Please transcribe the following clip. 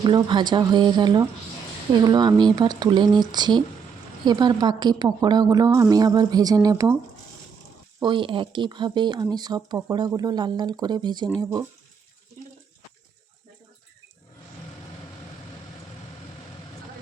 এগুলো ভাজা হয়ে গেল, এগুলো আমি এবার তুলে নিচ্ছি। এবার বাকি পকোড়াগুলো আমি আবার ভেজে নেব। ওই একইভাবে আমি সব পকোড়াগুলো লাল লাল করে ভেজে নেব।